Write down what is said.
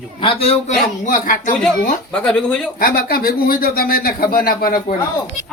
હા, તો એવું કરો, હું આ ખાટલા હુઈ જાઓ. મૂકું હો. બકા ભેગું હુઈ જાઓ. હા, બકા ભેગું હોય તો તમે એટલે ખબર ના પડે કોઈને.